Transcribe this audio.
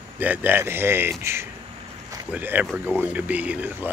that that hedge was ever going to be in his life.